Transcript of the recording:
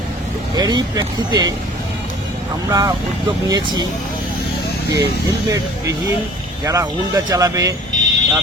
এরই প্রেক্ষিতে আমরা উদ্যোগ নিয়েছি যে হেলমেটবিহীন যারা হুন্ডা চালাবে।